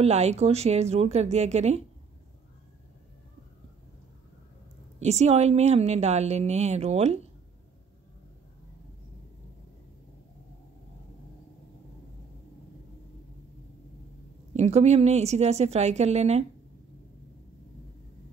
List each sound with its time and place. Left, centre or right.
0.0 s a woman's voice: right
5.0 s a woman's voice: right
14.5 s a woman's voice: right